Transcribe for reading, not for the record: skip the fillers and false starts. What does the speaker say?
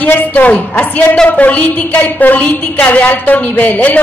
Aquí estoy, haciendo política y política de alto nivel. Es lo